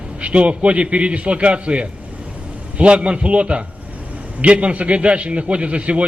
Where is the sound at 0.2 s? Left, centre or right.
Right.